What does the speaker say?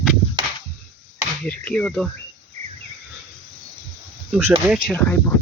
Огірки одо. Уже вечір, хай Бог.